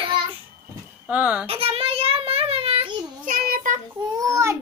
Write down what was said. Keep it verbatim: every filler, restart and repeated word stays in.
А. Это моя мама на погода.